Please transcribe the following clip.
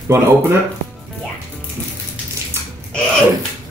You want to open it? Yeah. Okay.